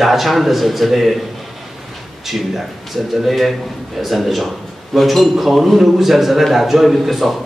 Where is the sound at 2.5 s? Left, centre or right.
Centre.